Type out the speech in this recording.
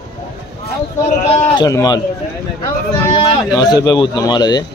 చూడండి మాల్ 900 రూపాయలు పోతుంది మాల్ అది.